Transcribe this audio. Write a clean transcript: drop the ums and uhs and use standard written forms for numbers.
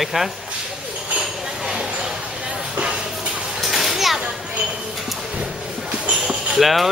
คะ หลับ แล้ว